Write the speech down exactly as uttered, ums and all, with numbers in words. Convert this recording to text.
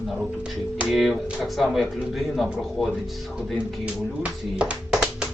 Народ учив. І так само, як людина проходить сходинки еволюції.